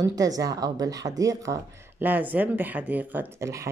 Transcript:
المنتزه أو بالحديقة، لازم بحديقة الحيوانات.